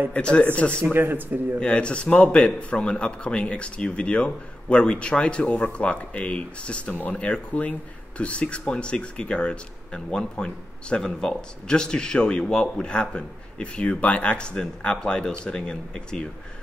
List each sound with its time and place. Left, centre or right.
0.1 s a man's voice: centre
0.9 s speech: right
1.6 s a man's voice: centre